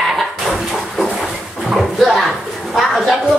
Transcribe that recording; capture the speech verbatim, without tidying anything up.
Da. Așa că.